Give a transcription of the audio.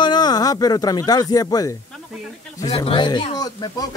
No, ajá, pero tramitar sí se puede. Sí se puede. Me puedo.